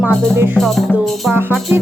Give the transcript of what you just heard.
মাদলের শব্দ বা হাতির।